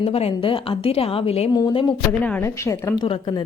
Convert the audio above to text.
എന്ന് പറയുന്നത് അതിരാവിലെ 3:30 ക്ഷേത്രം തുറക്കുന്നത്.